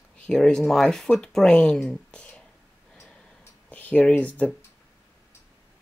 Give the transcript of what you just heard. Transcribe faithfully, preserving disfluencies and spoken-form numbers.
Here is my footprint. Here is the